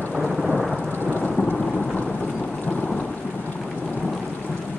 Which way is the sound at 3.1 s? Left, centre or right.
Left.